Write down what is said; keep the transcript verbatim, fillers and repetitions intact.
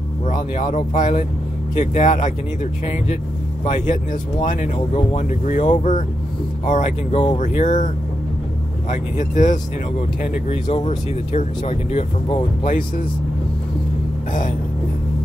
We're on the autopilot. Kick that. I can either change it by hitting this one and it'll go one degree over, or I can go over here. I can hit this and it'll go ten degrees over. See the tier, so I can do it from both places.